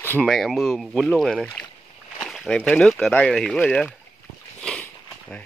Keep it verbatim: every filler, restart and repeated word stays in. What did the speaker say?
Mang áo mưa quýnh luôn này nè. Anh em thấy nước ở đây là hiểu rồi chứ. Đây.